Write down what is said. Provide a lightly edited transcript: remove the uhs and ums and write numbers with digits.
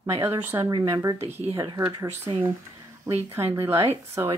My other son remembered that he had heard her sing Lead Kindly Light, so I